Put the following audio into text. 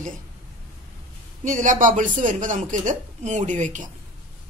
ഇനി ഇതിലാ ബബിൾസ് വരുമ്പോൾ നമുക്കിത് മൂടി വയ്ക്കാം.